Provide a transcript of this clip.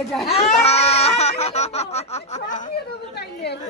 সব দিয়ে দেবো তাইলে।